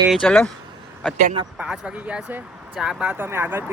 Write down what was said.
એ ચલો, અત્યારના 5 વાગી ગયા છે. ચા બા તો અમે આગળ.